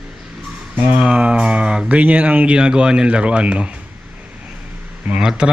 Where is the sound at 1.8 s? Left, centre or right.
Right.